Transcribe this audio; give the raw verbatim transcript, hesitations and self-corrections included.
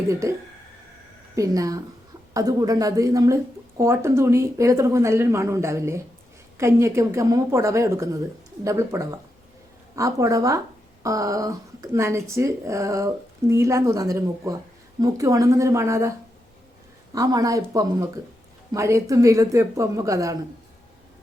ചെയ്തിട്ട് പിന്നെ അതുകൂടാണ്ട് അത് നമ്മൾ കോട്ടൺ തുണി വെയിലത്തുണക്കുമ്പോൾ നല്ലൊരു മണം ഉണ്ടാവില്ലേ? കഞ്ഞിയൊക്കെ മുക്കി അമ്മമ്മ പുടവ എടുക്കുന്നത്, ഡബിൾ പുടവ. ആ പുടവ നനച്ച് നീലാന്ന് തോന്നാൻ അന്നേരം മുക്കുക, മുക്കി ഉണങ്ങുന്നൊരു മണാതാ. ആ മണം എപ്പോൾ അമ്മമ്മക്ക് മഴയത്തും വെയിലത്തും എപ്പോൾ അമ്മക്ക് അതാണ്.